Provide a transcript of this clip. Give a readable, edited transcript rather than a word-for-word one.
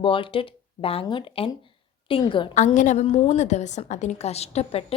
Bolted, banged and tinkered. അങ്ങനെ അവൻ 3 ദിവസം അതിന് കഷ്ടപ്പെട്ട്.